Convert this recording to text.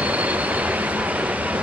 (no speech)